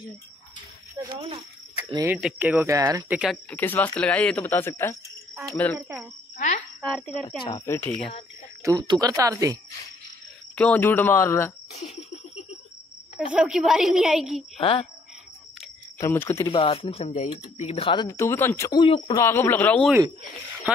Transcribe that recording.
लगाओ ना। नहीं, टिक्के को क्या है यार, टिक्का किस वास्ते लगाया ये तो बता सकता है? मतलब आरती करके आया। आरती करके। अच्छा फिर ठीक है। तू करता आरती? क्यों झूठ मार रहा? सबकी बारी नहीं आएगी। हाँ पर मुझको तेरी बात नहीं समझाई, दिखा दे तू भी कौन। राघव लग रहा है।